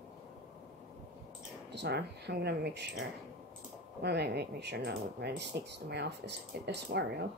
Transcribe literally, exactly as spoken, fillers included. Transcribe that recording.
Just hold on. I'm gonna make sure. I'm gonna make, make sure no one sneaks to my office. Get this Mario.